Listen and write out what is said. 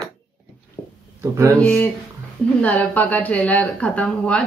तो फ्रेंड्स ये नारप्पा का ट्रेलर खत्म हुआ।